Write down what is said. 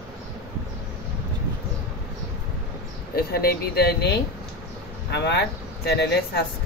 এখানে বিদায় নেই। আমার চ্যানেলে সাবস্ক্রাইব।